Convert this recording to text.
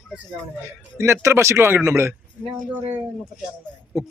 ഇന്ന് എത്ര പശുക്കൾ വാങ്ങിയിട്ടുണ്ട് നമ്മള്? പിന്നെ வந்து ஒரு 36.